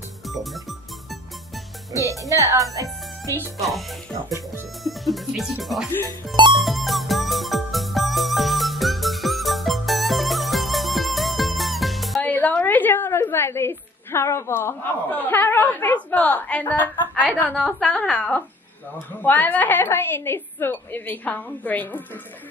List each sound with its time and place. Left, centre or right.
0.3 s speech: centre
2.0 s speech: right
4.8 s speech: centre
6.5 s music: centre
12.2 s a woman's voice: left
17.6 s a woman's voice: centre
17.9 s a woman's voice: centre